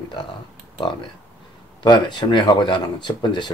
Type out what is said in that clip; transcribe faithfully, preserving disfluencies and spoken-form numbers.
다음에 다음에 설명하고자 하는 첫 번째.